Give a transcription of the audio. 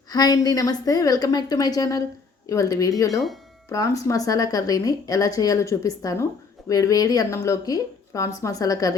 Hi అండి, నమస్తే. Welcome back to my channel. ఇవాళ వీడియోలో ప్రాన్స్ మసాలా కర్రీని ఎలా చేయాలో చూపిస్తాను. వేడివేడి అన్నంలోకి ప్రాన్స్ మసాలా కర్రీ.